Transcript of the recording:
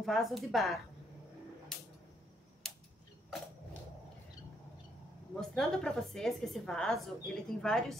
Vaso de barro. Mostrando para vocês que esse vaso, ele tem vários